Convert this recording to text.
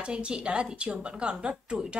Cho anh chị đó là thị trường vẫn còn rất rủi ro.